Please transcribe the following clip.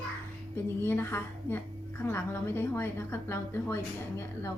เป็นอย่างนี้นะคะ เนี่ยข้างหลังเราไม่ได้ห้อยนะคะเราจะห้อยอย่างเงี้ยเรา